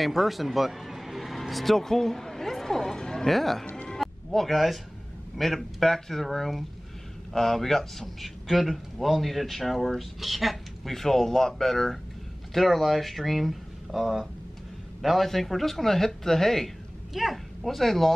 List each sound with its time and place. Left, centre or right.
0.0 s speech: centre
3.0 s music: left
3.3 s speech: centre
4.0 s music: centre
5.4 s speech: centre
8.2 s speech: centre
10.9 s a man's voice: centre
17.1 s speech: centre
17.6 s speech: centre